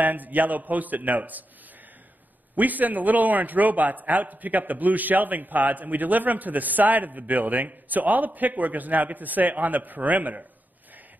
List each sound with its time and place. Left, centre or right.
0.0 s a man's voice: right
2.5 s a man's voice: right